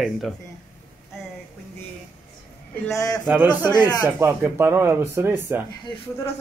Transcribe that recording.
Sì. Quindi il La professoressa, qualche parola, professoressa? Il futuro.